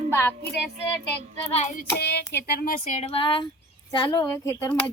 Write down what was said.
બાકી રહેશે. ટ્રેક્ટર આવ્યું છે ખેતરમાં શેડવા. ચાલો હવે ખેતરમાં.